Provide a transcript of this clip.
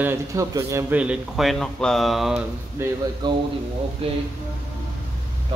Này thích hợp cho anh em về lên khoen hoặc là để vậy câu thì cũng ok.